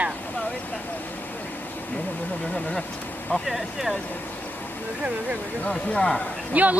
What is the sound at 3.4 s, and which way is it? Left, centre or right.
Speech, centre.